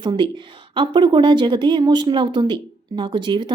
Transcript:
అప్పుడు కూడా జగతి ఎమోషనల్ అవుతుంది. నాకు జీవితం.